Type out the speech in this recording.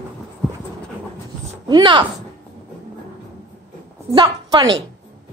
Enough. It's not funny.